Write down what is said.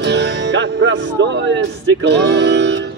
как простое стекло.